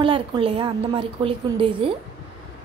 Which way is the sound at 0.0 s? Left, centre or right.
Centre.